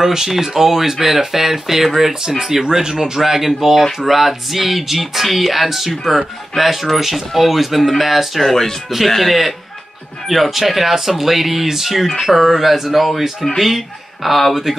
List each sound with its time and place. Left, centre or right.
0.0 s speech: centre
2.2 s speech: centre
8.4 s speech: centre